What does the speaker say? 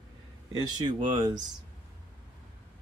Issue was,